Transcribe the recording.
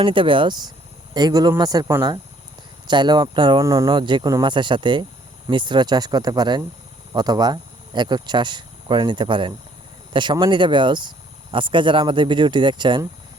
সম্মানিত ভিউয়ার্স, এইগুলো মাছের পোনা চাইলেও আপনারা অন্য অন্য যে কোনো মাছের সাথে মিশ্র চাষ করতে পারেন অথবা একক চাষ করে নিতে পারেন। তাই সম্মানিত ভিউয়ার্স, আজকে যারা আমাদের ভিডিওটি দেখছেন,